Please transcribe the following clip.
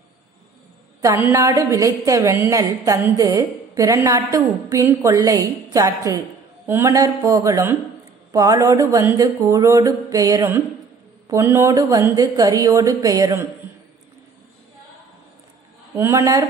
தன்னாடு விளைத்த வெண்ணெல் தந்து பிறநாட்டு உப்பின் கொள்ளை சாற்று. உமணர் போகலும் பாலோடு வந்து கூழோடு பெயரும் பொன்னோடு வந்து கரியோடு பெயரும். உமணர்.